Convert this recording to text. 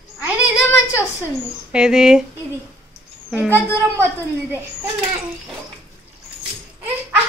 అయినా ఇదే మంచి వస్తుంది. ఏది? ఇది ఇంకా దూరం పోతుంది ఇదే.